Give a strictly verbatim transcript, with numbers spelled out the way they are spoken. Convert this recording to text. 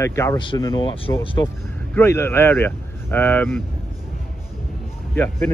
Garrison and all that sort of stuff. Great little area. Um, yeah, been